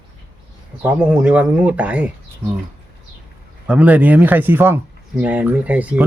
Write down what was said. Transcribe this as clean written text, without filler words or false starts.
ความบ่ฮู้นี่ว่ามันงูตาย มันเลยนี่มีไข่สี่ฟอง แม่นมีไข่สี่